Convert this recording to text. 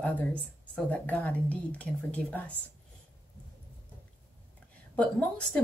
others so that God indeed can forgive us. But most